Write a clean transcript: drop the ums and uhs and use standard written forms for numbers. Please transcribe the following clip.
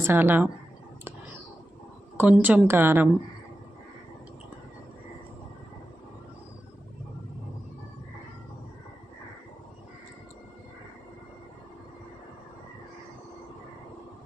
మసాలా, కొంచెం కారం.